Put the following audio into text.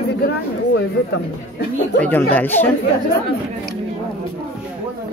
Пойдем дальше.